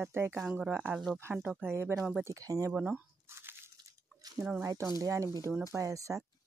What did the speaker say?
Tei kangro alu phantok khai berma bwtwi khainai bono. Norok nai tongdi ani video no paiyasak.